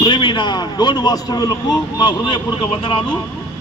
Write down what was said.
ప్రియమైన డోన్ వాస్తవ్యులకు మా హృదయపూర్వక వందనాలు.